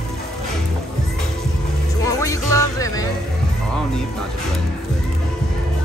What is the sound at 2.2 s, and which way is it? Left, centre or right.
Music, centre.